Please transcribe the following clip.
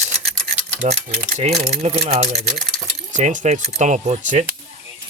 ஒரு செயின் ஒன்றுக்குமே ஆகாது. Chain sprocket சுத்தமாக போச்சு.